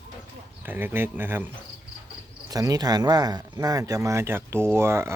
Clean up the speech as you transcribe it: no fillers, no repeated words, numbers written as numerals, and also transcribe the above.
ไข่เล็กๆนะครับ สันนิษฐานว่าน่าจะมาจากตัว